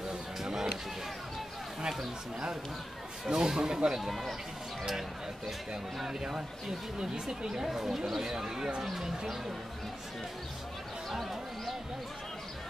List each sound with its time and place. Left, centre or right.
0.4 s a sound: centre
3.3 s speech: right
4.1 s speech: centre
6.0 s speech: centre
7.6 s speech: centre
11.1 s a sound: centre